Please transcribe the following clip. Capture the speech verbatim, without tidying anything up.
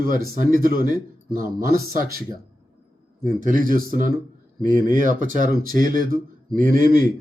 వారి సన్నిధిలోనే నా మనస్సాక్షిగా నేను తెలియజేస్తున్నాను, నేనే అపచారం చేయలేదు, నేనేమి.